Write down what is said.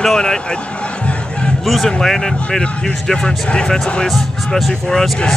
And I losing Landon made a huge difference defensively, especially for us, because